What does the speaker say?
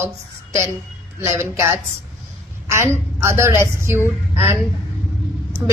10, 11 cats, and other rescued and.